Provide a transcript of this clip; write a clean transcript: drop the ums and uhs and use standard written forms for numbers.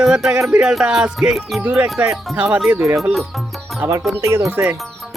হাজার টাকার বিড়ালটা আজকে ইঁদুর একটা থাবা দিয়ে ধরে ফেললো। আবার কোন থেকে ধরছে?